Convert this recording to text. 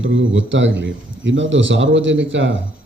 ಎಲ್ರಿಗೂ ಗೊತ್ತಾಗಲಿ. ಇನ್ನೊಂದು ಸಾರ್ವಜನಿಕ.